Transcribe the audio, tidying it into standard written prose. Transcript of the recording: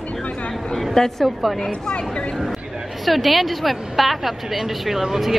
That's so funny. So Dan just went back up to the industry level to get